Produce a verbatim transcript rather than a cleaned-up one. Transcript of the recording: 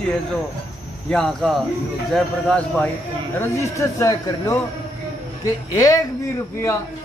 है जो यहाँ का जयप्रकाश भाई, रजिस्टर चेक कर लो कि एक भी रुपया।